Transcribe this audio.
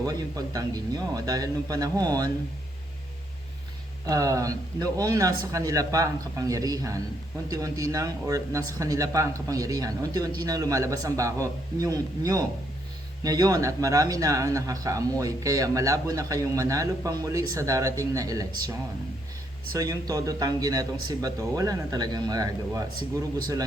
Yung pagtanggi nyo. Dahil nung panahon, noong nasa kanila pa ang kapangyarihan, unti-unti nang, or nasa kanila pa ang kapangyarihan, unti-unti nang lumalabas ang baho nyo. Ngayon at marami na ang nakakaamoy, kaya malabo na kayong manalo pang muli sa darating na eleksyon. So yung todo tanggi na itong si Bato, wala na talagang magagawa. Siguro gusto lang